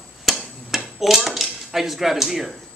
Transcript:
Or I just grab his ear.